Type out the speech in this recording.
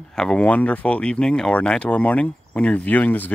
Have a wonderful evening or night or morning when you're viewing this video.